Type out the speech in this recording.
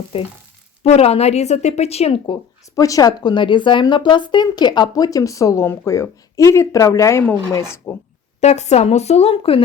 Пора нарізати печінку. Спочатку нарізаємо на пластинки, а потім соломкою і відправляємо в миску. Так само соломкою.